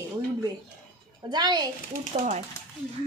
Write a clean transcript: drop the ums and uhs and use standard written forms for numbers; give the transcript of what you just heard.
ওই উঠবে, ও জানে উঠতে হয়।